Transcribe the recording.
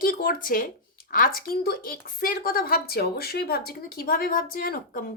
কি করছে আজ কিন্তু এক্সের কথা ভাবছে, অবশ্যই ভাবছে, কিন্তু কিভাবে ভাবছে জানো?